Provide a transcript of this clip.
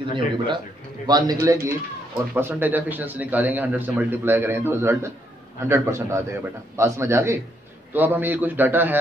कितनी होगी बेटा? 1 निकलेगी। और परसेंटेज एफिशिएंसी निकालेंगे, 100 से मल्टीप्लाई करेंगे तो रिजल्ट 100% आ जाएगा बेटा। बात समझ आ गई? तो अब हम ये कुछ डाटा है।